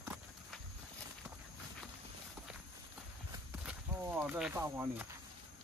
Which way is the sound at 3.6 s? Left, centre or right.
Centre.